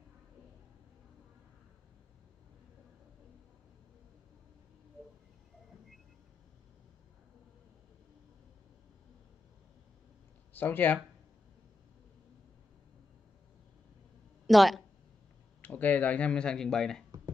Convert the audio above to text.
Xong chưa em? Rồi ạ. Ok, giờ anh em sang trình bày này.